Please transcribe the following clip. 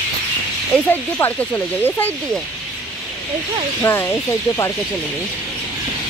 এই সাইড দিয়ে পার্কে চলে যাই, এই সাইড দিয়ে, হ্যাঁ এই সাইড দিয়ে পার্কে চলে যাই।